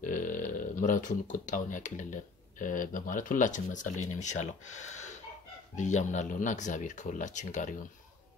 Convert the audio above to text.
ምሕረቱን ቁጣውን ያቅልልን በማለት ሁላችን መጸለይ ነው የሚሻለው ብዬ አምናለሁና እግዚአብሔር ከሁላችን ጋር ይሁን።